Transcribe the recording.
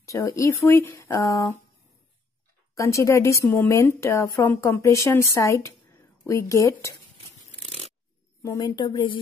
So if we consider this moment from compression side, we get moment of